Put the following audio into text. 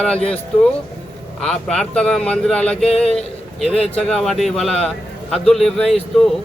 చేస్తూ ఆ ప్రార్థనా మందిరాలకే యథేచ్ఛగా వాటి వాళ్ళ హద్దులు నిర్ణయిస్తూ.